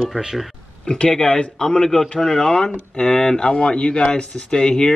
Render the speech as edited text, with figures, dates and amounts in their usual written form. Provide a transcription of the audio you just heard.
Pressure. Okay guys, I'm going to go turn it on, and I want you guys to stay here.